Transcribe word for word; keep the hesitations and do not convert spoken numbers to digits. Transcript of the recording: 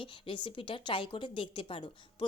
রেসিপিটা ট্রাই করে দেখতে পারো।